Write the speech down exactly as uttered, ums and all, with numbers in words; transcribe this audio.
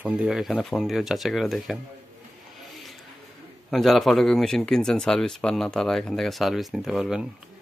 Phone দিয়ে এখানে phone দিয়ে যাচাই করে দেখেন। যারা ফটোকপি মেশিন কিনছেন, সার্ভিস পান না, তারা এখান থেকে সার্ভিস নিতে পারবেন।